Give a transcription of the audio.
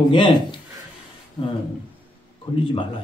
걸리지 말라.